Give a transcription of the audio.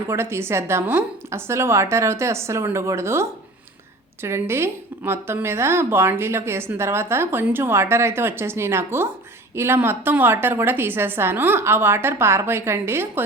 కూడా తీసేద్దాము. అస్సలు వాటర్ అయితే అస్సలు ఉండకూడదు. చూడండి, మొత్తం మీద బాండ్లీలోకి వేసిన తర్వాత కొంచెం వాటర్ అయితే వచ్చేసినాయి నాకు. ఇలా మొత్తం వాటర్ కూడా తీసేసాను. ఆ వాటర్ పారబోయకండి.